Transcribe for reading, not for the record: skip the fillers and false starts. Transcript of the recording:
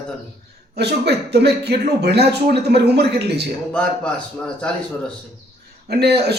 અશોકભાઈ, તમે કેટલું ભણ્યા છો અને તમારી ઉંમર કેટલી છે? હું 12 પાસ, મારા 40 વર્ષ છે. અને.